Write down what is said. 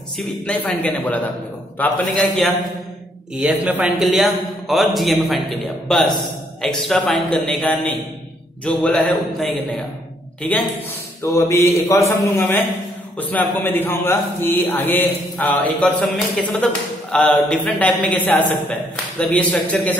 सिर्फ इतना ही फाइंड करने बोला था अपने को। तो आपने क्या किया, EF में फाइंड कर लिया और GM में फाइंड कर लिया, बस एक्स्ट्रा फाइंड करने का नहीं, जो बोला है उतना ही करने का, ठीक है। तो अभी एक और सम लूंगा मैं, उसमें आपको मैं दिखाऊंगा कि आगे एक और सम में कैसे, मतलब डिफरेंट टाइप में कैसे आ सकता है, मतलब ये स्ट्रक्चर कैसे।